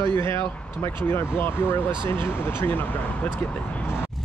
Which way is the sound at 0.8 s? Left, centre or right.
Left.